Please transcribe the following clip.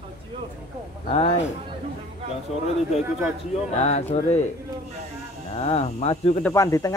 Hai. Yang sore tidak ikut saji, Om. Ya, sore. Nah, maju ke depan di tengah.